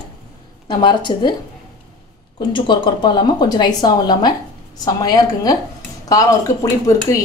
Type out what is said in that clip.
நம்ம அரைச்சது கொஞ்சம் கொரகொரப்பாக இல்லாமல் கொஞ்சம் நைஸாகவும் இல்லாமல் செம்மையாக இருக்குங்க. காரம் இருக்குது, புளிப்பு இருக்குது.